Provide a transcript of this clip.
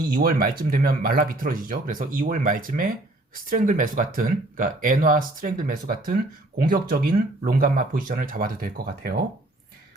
2월 말쯤 되면 말라 비틀어지죠. 그래서 2월 말쯤에 strangle 매수 같은, 그러니까 엔화 strangle 매수 같은 공격적인 long 감마 포지션을 잡아도 될 것 같아요.